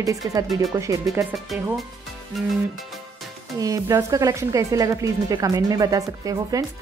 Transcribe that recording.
के साथ वीडियो को शेयर भी कर सकते हो। ये ब्लाउज़ का कलेक्शन कैसे लगा प्लीज़ मुझे कमेंट में बता सकते हो फ्रेंड्स।